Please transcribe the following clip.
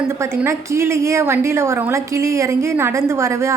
வந்து பார்த்திங்கன்னா கீழேயே வண்டியில் வரவங்களாம் கீழே இறங்கி நடந்து வரவே.